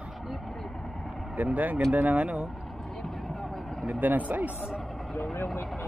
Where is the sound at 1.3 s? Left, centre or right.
Right.